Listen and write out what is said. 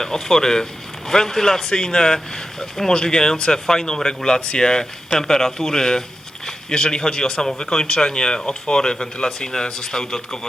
Otwory wentylacyjne umożliwiające fajną regulację temperatury. Jeżeli chodzi o samo wykończenie, otwory wentylacyjne zostały dodatkowo